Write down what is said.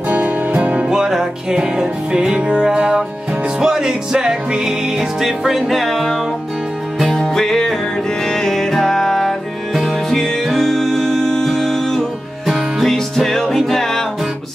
What I can't figure out is what exactly is different now. Where did I lose you? Please tell me now.